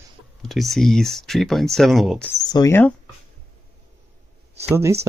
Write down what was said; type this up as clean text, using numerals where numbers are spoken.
What we see is 3.7 volts. So yeah. So these